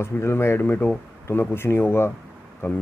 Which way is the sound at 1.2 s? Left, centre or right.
Left.